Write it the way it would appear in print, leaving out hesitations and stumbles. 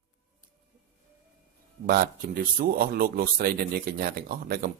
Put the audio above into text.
បាទជំរាបសួរអស់លោកលោកស្រីអ្នកនាងកញ្ញាទាំងអស់ដែលកំ